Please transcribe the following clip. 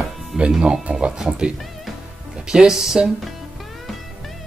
Maintenant, on va tremper la pièce.